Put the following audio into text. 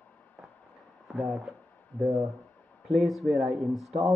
that the place where I install